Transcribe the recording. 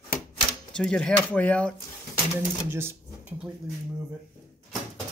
Until you get halfway out, and then you can just completely remove it.